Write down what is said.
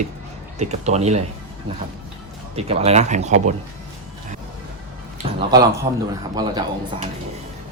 ติดกับตัวนี้เลยนะครับ ติดกับอะไรนะแผงคอบน เราก็ลองคร่อมดูนะครับ ว่าเราจะองศาไหน